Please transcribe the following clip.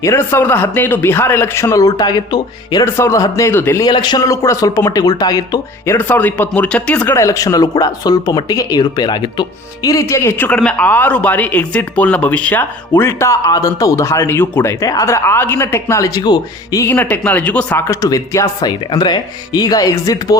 2015 Bihar election ಅಲ್ಲಿ ಉಲ್ಟಾಗಿತ್ತು. 2015 Delhi election ಅಲ್ಲೂ ಕೂಡ ಸ್ವಲ್ಪ ಮಟ್ಟಿಗೆ ಉಲ್ಟಾಗಿತ್ತು. 2023 ಛತ್ತೀಸ್ಗಢ ಎಲೆಕ್ಷನ್ ಅಲ್ಲೂ ಕೂಡ ಸ್ವಲ್ಪ ಮಟ್ಟಿಗೆ ಏರುಪೇರಾಗಿತ್ತು. ಈ ರೀತಿಯಾಗಿ ಹೆಚ್ಚು ಕಡಿಮೆ 6 ಬಾರಿ ಎಕ್ಸಿಟ್ ಪೋಲ್ನ ಭವಿಷ್ಯ ಉಲ್ಟಾ ಆದಂತ ಉದಾಹರಣೆಯೂ ಕೂಡ ಇದೆ. ಆದರೆ ಆಗಿನ ಟೆಕ್ನಾಲಜಿಗೂ ಈಗಿನ ಟೆಕ್ನಾಲಜಿಗೂ ಸಾಕಷ್ಟು ವ್ಯತ್ಯಾಸ ಇದೆ. ಅಂದ್ರೆ ಈಗ ಎಕ್ಸಿಟ್ ಪೋಲ್.